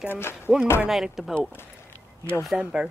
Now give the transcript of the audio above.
One more night at the boat. November.